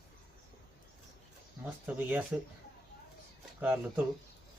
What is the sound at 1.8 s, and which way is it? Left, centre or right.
Speech, centre.